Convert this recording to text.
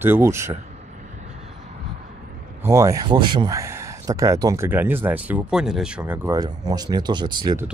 Ты лучше. Ой, в общем, такая тонкая грань. Не знаю, если вы поняли, о чем я говорю. Может, мне тоже это следует.